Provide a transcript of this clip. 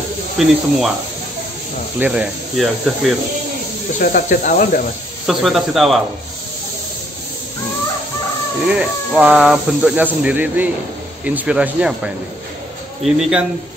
Finish semua. Clear ya? Iya, sudah clear. Sesuai target awal enggak, Mas? Sesuai target awal. Ini wah, bentuknya sendiri ini inspirasinya apa ini? Ini kan.